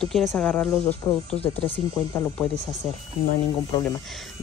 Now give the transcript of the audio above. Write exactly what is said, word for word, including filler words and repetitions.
Tú quieres agarrar los dos productos de tres cincuenta, lo puedes hacer, no hay ningún problema.